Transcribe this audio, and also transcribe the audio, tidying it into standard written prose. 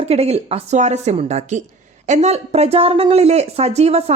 ക്കിടയിൽ അസ്വാരസ്യമുണ്ടാക്കി. എന്നാൽ പ്രചാരണങ്ങളിലെ സജീവ.